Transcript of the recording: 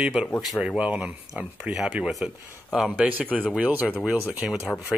But it works very well, and I'm pretty happy with it. Basically, the wheels are the wheels that came with the Harbor Freight.